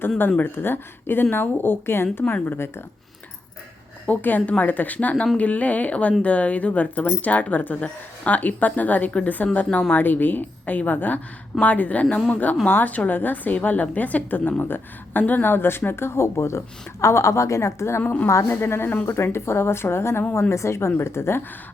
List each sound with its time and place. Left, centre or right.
0.5 s speech: left
4.0 s a woman's voice: left
18.0 s speech: left
18.4 s speech: left
20.5 s speech: left